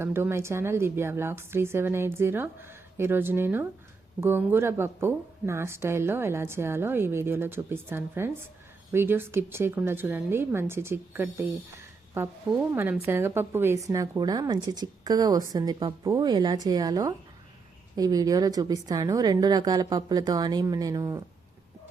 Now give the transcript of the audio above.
Welcome to my channel Divya vlogs 3780. ఈరోజు నేను గోంగూర పప్పు నా స్టైల్లో ఎలా చేయాలో ఈ వీడియోలో చూపిస్తాను friends. Video skip చేయకుండా చూడండి. మంచి చిక్కటి పప్పు, మనం శనగపప్పు వేసినా కూడా మంచి చిక్కగా వస్తుంది పప్పు. ఎలా చేయాలో ఈ వీడియోలో చూపిస్తాను. రెండు రకాల పప్పులతో అని నేను